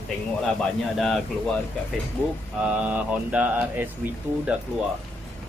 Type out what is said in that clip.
Tengoklah banyak dah keluar dekat Facebook, Honda RS V2 dah keluar.